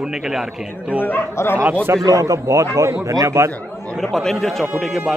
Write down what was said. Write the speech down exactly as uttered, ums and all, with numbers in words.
ढूंढने के लिए आ रखे हैं। तो आप सब लोगों का बहुत बहुत धन्यवाद। मेरा पता ही नहीं था चौखुटिया के बाद।